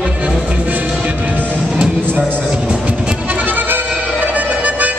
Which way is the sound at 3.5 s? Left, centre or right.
Right.